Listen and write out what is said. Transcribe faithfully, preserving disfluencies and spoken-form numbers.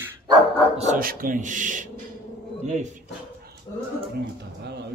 Os seus cães. E aí, filho? Pronto, vai lá.